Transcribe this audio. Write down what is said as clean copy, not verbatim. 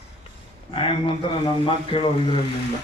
ಒಂಥರ ನನ್ನ ಮಾತು ಕೇಳೋ ಇದರಲ್ಲಿಲ್ಲ.